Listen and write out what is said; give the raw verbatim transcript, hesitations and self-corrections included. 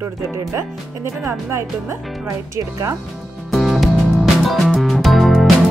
കൊടുത്തിട്ടുണ്ട്. എന്നിട്ട് നന്നായിട്ടൊന്ന് വഴറ്റിയെടുക്കാം.